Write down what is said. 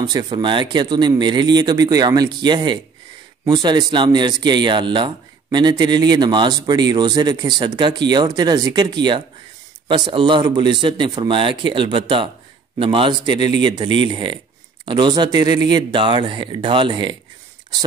से फरमाया, क्या तूने मेरे लिए कभी कोई अमल किया है? मूसा अलैहिस्सलाम ने अर्ज़ किया, या अल्लाह, मैंने तेरे लिए नमाज पढ़ी, रोज़े रखे, सदका किया और तेरा जिक्र किया। बस अल्लाह रब्बुल इज़्ज़त ने फरमाया कि अलबत्ता नमाज तेरे लिए दलील है, रोज़ा तेरे लिए ढाल है।